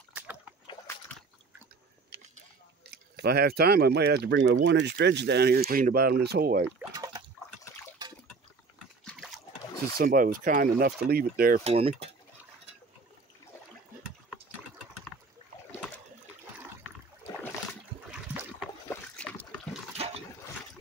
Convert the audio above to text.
If I have time, I might have to bring my 1-inch dredge down here and clean the bottom of this hole out. Since somebody was kind enough to leave it there for me.